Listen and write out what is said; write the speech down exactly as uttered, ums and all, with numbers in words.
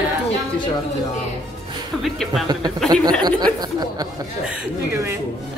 Tutti ce l'abbiamo. Perché poi a me mi fai prendere? Certo, Perché me?